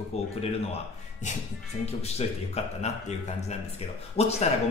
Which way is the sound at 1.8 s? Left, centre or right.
Left.